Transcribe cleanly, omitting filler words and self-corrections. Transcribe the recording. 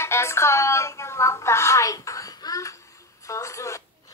And it's called The Hype. So let's do it.